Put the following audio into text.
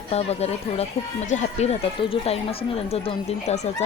वगैरे थोडा खूप म्हणजे हॅप्पी राहतात. तो जो टाईम असतो ना त्यांचा 2-3 तासाचा.